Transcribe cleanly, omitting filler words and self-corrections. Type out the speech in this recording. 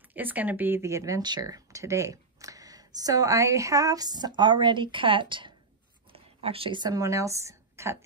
is going to be the adventure today. So I have already cut, actually someone else cut